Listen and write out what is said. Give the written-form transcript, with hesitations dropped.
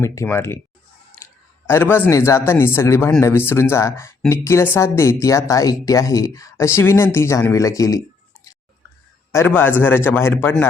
मिठी मारली. अरबाजने जाताना सगळी भांडणं विसरून जा, निक्कीला साथ दे, ती आता एकटी आहे, अशी विनंती जान्हवीला केली. अरबाज घराच्या बाहेर पडणार.